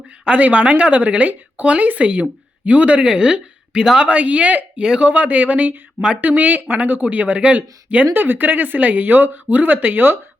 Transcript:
அதை வணங்காதவர்களை கொலை செய்யும். யூதர்கள் பிதாவாகிய யெகோவா தேவனை மட்டுமே வணங்கக்கூடியவர்கள். எந்த விக்கிரக சிலையையோ உருவத்தையோ